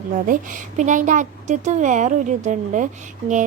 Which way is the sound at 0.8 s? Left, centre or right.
Right.